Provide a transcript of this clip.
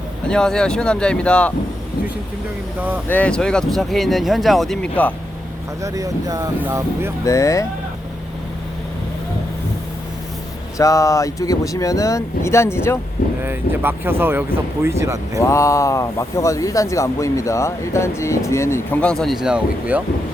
안녕하세요, 쉬운남자입니다. 이주신 팀장입니다. 네, 저희가 도착해 있는 현장 어디입니까? 가자리 현장 나왔고요. 네. 자, 이쪽에 보시면은 2단지죠? 네, 이제 막혀서 여기서 보이질 않네요. 와, 막혀가지고 1단지가 안 보입니다. 1단지 뒤에는 경강선이 지나가고 있고요.